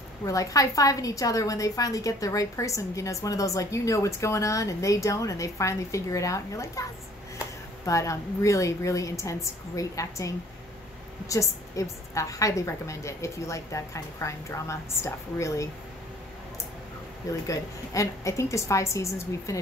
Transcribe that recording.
We're like high-fiving each other when they finally get the right person. You know, it's one of those, like, you know what's going on and they don't, and they finally figure it out, and you're like, yes. But really, really intense, great acting. I highly recommend it if you like that kind of crime drama stuff. Really, really good. And I think there's 5 seasons. We finished.